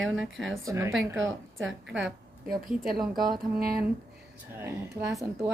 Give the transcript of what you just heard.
แล้วนะคะ ส่วนน้องแป้งก็จะกลับ เดี๋ยวพี่เจลงก็ทำงาน ใช่ ธุระส่วนตัว